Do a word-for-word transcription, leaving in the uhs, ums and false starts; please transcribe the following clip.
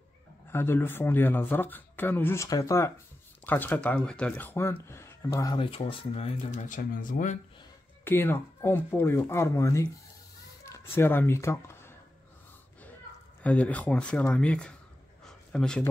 هذا le fond ديالها أزرق. كانوا جوج قطع، بقات قطعه وحده الاخوان، اللي بغاها راه يتواصل معايا ندير معاه ثمن زوين. كاينه امبوريو ارماني سيراميكا، هذه الاخوان سيراميك ماشي.